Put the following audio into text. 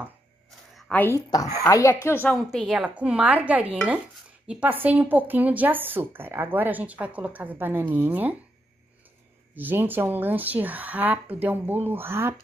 Aí tá. Aí aqui eu já untei ela com margarina e passei um pouquinho de açúcar. Agora a gente vai colocar as bananinhas. Gente, é um lanche rápido, é um bolo rápido.